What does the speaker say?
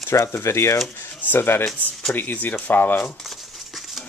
throughout the video so that it's pretty easy to follow.